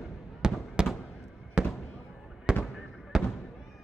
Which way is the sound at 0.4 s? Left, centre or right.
Centre.